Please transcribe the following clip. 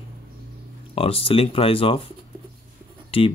or selling price of tea.